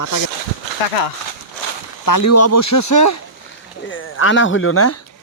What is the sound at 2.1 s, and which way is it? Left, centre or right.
Speech, left.